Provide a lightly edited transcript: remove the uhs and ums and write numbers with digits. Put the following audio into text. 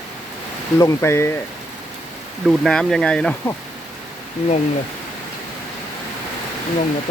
ลงไป ดูดน้ำยังไงเนาะ งงเลย งงกับ